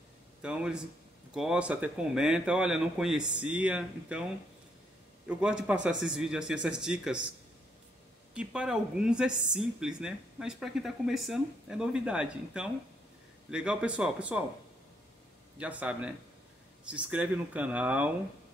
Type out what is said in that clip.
Então eles gostam, até comentam, olha, não conhecia. Então eu gosto de passar esses vídeos assim, essas dicas, que para alguns é simples, né? Mas para quem está começando é novidade. Então, legal, pessoal. Pessoal, já sabe, né? Se inscreve no canal.